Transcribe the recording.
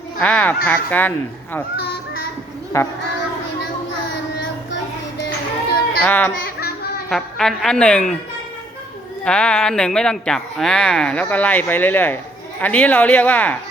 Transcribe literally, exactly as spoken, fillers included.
อ่าผลักกันเอา ครับ เอาสีน้ำเงินแล้วก็สีแดง อ่า ครับอันอันหนึ่ง อ่าอันหนึ่งไม่ต้องจับอ่าแล้วก็ไล่ไปเรื่อยๆ อันนี้เราเรียกว่า